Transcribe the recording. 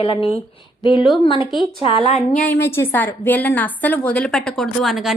వీళ్ళు మనకి చాలా అన్యాయమే చేశారు, వీళ్ళని అస్సలు వదిలిపెట్టకూడదు అనగానే.